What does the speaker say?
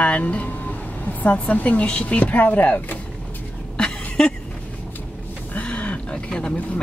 And it's not something you should be proud of. Okay, let me put my